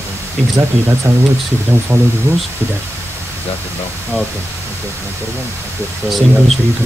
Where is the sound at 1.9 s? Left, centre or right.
Right.